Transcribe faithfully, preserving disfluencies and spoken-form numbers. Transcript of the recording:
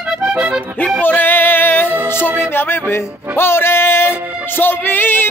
Y por eso vine a beber, por eso vine.